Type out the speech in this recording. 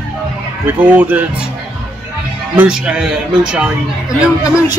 We've ordered moonshine. A moonshine.